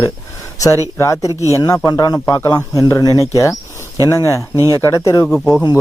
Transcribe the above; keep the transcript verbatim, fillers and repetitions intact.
சரி, ராத்திரிக்கு என்ன பண்ணுறான்னு பார்க்கலாம் என்று நினைக்க, என்னங்க, நீங்கள் கடைத்தெருவுக்கு போகும்போது.